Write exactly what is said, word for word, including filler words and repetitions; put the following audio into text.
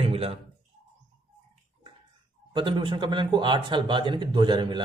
नहीं मिला। पद्म विभूषण कब मिला इनको? आठ साल बाद, यानी कि दो हज़ार में मिला।